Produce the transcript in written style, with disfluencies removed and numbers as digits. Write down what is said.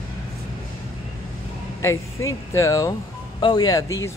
I think though, oh yeah, these